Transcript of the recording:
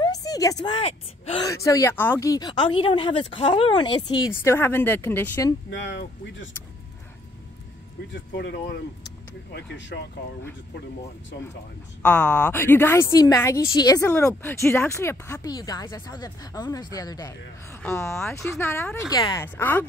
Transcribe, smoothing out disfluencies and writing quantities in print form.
Percy, guess what? So yeah, Augie don't have his collar on. Is he still having the condition? No, we just put it on him like his shock collar. We just put him on sometimes. Aw, you guys see Maggie? She is a little, she's actually a puppy, you guys. I saw the owners the other day. Yeah. Aw, she's not out, I guess. Augie.